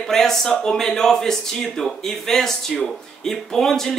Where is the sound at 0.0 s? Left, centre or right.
Centre.